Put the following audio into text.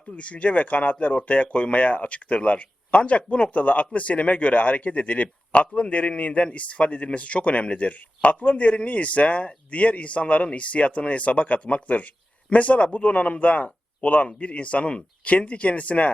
Düşünce ve kanaatler ortaya koymaya açıktırlar. Ancak bu noktada aklı selime göre hareket edilip aklın derinliğinden istifade edilmesi çok önemlidir. Aklın derinliği ise diğer insanların hissiyatını hesaba katmaktır. Mesela bu donanımda olan bir insanın kendi kendisine